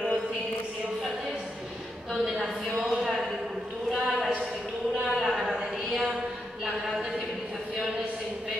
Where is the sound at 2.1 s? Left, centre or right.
Centre.